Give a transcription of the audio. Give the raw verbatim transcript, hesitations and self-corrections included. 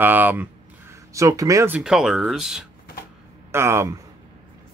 Um, so commands and colors. Um,